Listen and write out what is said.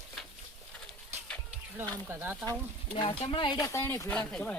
હેડો આમ કા જાતા હો. એટલે આ ચમડા હેડ્યા ત્રણે ભેળા થઈ.